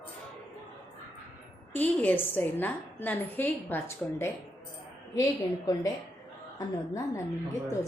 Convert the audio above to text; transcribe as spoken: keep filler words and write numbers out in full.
ಈ ಹೇರ್ ಸ್ಟೈಲ್ನ ನಾನು ಹೇಗೆ ಬಾಚ್ಕೊಂಡೆ, ಹೇಗೆ ಎಣ್ಕೊಂಡೆ ಅನ್ನೋದನ್ನ ನಾನು ನಿಮಗೆ ತೋರಿಸ್ತೀನಿ.